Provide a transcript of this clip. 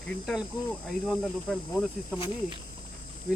క్వింటల్కు 500 రూపాయలు బోనస్ ఇస్తామని.